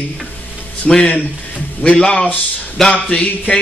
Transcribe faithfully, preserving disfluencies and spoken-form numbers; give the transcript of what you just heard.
It's when we lost Doctor E K.